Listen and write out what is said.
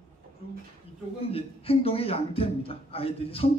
그리고 이쪽은 이제 행동의 양태입니다. 아이들이